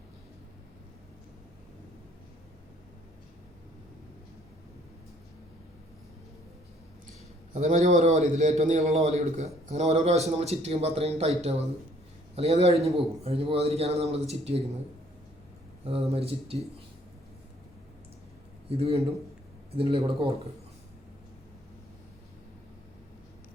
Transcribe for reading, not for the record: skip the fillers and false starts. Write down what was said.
അതേമാതിരി ഓരോ ഓല, ഇതിൽ ഏറ്റവും നീളമുള്ള ഓല എടുക്കുക. അങ്ങനെ ഓരോ പ്രാവശ്യം നമ്മൾ ചിറ്റിക്കുമ്പോൾ അത്രയും ടൈറ്റ് ആവും അത്, അല്ലെങ്കിൽ അത് അഴിഞ്ഞു പോകും. അഴിഞ്ഞു പോകാതിരിക്കാനാണ് നമ്മളത് ചിറ്റി വയ്ക്കുന്നത്. അത് അതേമാതിരി ചിറ്റി ഇത് വീണ്ടും ഇതിനുള്ളിൽ കൂടെ കോർക്കുക.